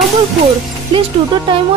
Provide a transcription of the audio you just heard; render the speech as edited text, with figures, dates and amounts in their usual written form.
Number 4. Please do the time.